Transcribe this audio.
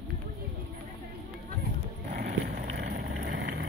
(no speech)